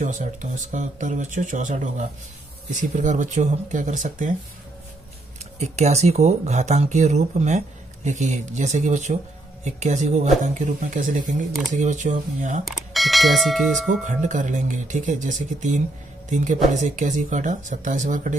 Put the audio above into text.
64। तो इसका उत्तर बच्चों 64 होगा। इसी प्रकार बच्चों हम क्या कर सकते हैं, 81 को घातांकीय रूप में लिखिए। जैसे कि बच्चों 81 को घातांकीय रूप में कैसे लिखेंगे, जैसे कि बच्चों हम यहाँ 81 के इसको खंड कर लेंगे, ठीक है। जैसे कि 3 के पहाड़े से 81 काटा 27 बार कटेगा।